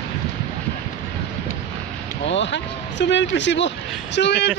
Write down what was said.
Oh, sumelfie si Bo. Sumelfie.